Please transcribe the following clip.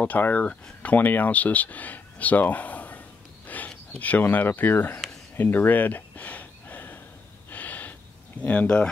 Tire, 20 ounces. So showing that up here in the red. And